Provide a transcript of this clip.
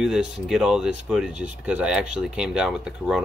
Do this and get all this footage is because I actually came down with the